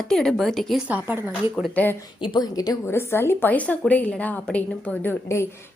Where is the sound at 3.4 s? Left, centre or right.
Left.